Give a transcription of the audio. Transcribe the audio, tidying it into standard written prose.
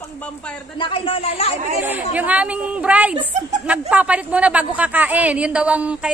Na kay Lola La, ibigay mo. Yung aming brides, magpapalit muna bago kakain. Yun daw ang